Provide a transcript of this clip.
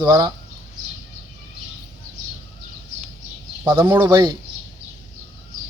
ద్వారా 13/